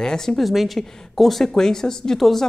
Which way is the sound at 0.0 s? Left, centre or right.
Centre.